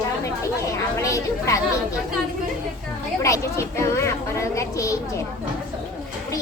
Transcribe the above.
పెట్టి అవ్వలేదు, ఇప్పుడు అవ్వింది. ఇప్పుడు అయితే చెప్పాము, అప్పారావు గారు చేయించారు. ఇప్పుడు.